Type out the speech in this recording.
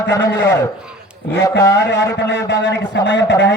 కర్నూలు వారు. ఈ యొక్క 6 6 పనుల విభాగానికి సమయం 15.